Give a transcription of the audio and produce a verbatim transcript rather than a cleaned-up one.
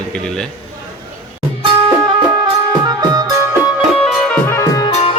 केलेलं आहे.